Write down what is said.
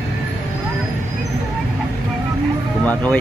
Kumakaway.